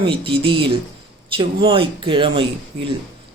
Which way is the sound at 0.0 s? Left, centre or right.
Centre.